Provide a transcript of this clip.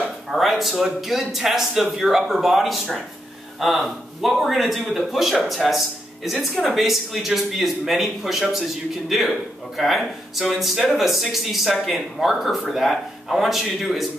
All right, so a good test of your upper body strength. What we're gonna do with the push-up test is it's gonna basically just be as many push-ups as you can do, okay? So instead of a 60-second marker for that, I want you to do as